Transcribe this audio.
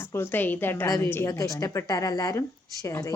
സ്കൂളത്തെ എഴുതാട്ടാണ് video ഒക്കെ ഇഷ്ടപ്പെട്ടാൽ എല്ലാവരും ഷെയർ.